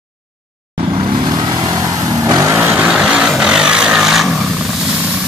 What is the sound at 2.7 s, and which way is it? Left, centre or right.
Vehicle, centre.